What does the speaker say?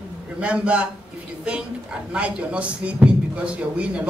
Remember, if you think at night you're not sleeping because you're weighing a lot.